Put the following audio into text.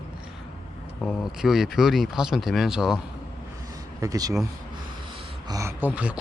기어의 베어링이 파손되면서 이렇게 지금 펌프에.